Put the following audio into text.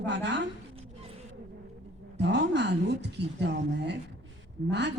Uwaga. To malutki domek ma.